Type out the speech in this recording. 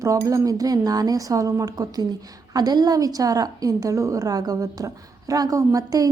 Problem ಇದ್ದರೆ ನಾನೇ solve ಮಾಡ್ಕೋತೀನಿ, ಅದೆಲ್ಲ ವಿಚಾರ ಎಂದಳು ರಾಘವ್ ಹತ್ರ. ರಾಘವ್ ಮತ್ತೆ.